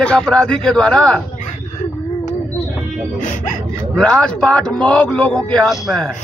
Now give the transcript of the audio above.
एक अपराधी के द्वारा राजपाट मौग लोगों के हाथ में है।